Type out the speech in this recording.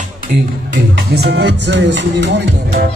E le sequenze sui monitor.